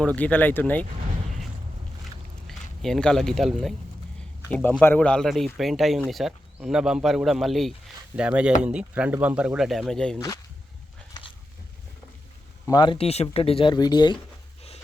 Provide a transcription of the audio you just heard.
మూడు గీతలు అవుతున్నాయి. వెనకాల గీతలు ఉన్నాయి. ఈ బంపర్ కూడా ఆల్రెడీ పెయింట్ అయి ఉంది సార్. ఉన్న బంపర్ కూడా మళ్ళీ డ్యామేజ్ అయ్యింది. ఫ్రంట్ బంపర్ కూడా డ్యామేజ్ అయ్యింది. Maruti Swift Dzire VDI.